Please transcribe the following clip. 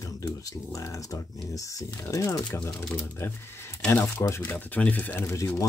Gonna do its last darkness. Yeah, we gonna open like that. And of course, we got the 25th anniversary.